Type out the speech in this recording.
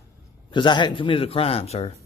Because I hadn't committed a crime, sir.